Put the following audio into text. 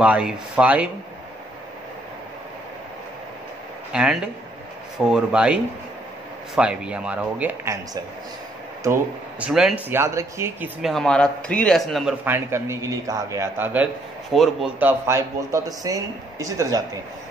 By 5 and 4 by 5, ये हमारा हो गया आंसर। तो स्टूडेंट्स याद रखिए कि इसमें हमारा 3 rational number find करने के लिए कहा गया था। अगर 4 बोलता 5 बोलता तो सेम इसी तरह जाते हैं।